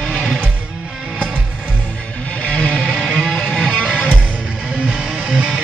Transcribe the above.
(no speech)